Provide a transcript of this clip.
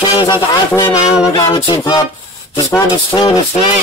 Is at the IPM Iron Workout Routine Club. Just going to slow this.